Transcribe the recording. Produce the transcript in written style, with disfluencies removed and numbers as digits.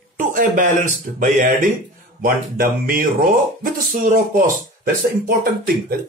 To a balanced by adding one dummy row with zero cost. That's the important thing.